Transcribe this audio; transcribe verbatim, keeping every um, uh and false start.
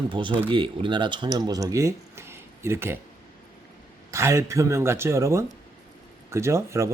보석이, 우리나라 천연 보석이 이렇게 달 표면 같죠, 여러분? 그죠, 여러분?